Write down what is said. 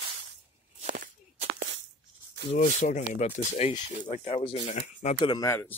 This is what I was talking to you about this A shit. Like, that was in there. Not that it matters.